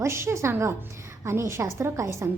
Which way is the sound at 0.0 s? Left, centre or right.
Right.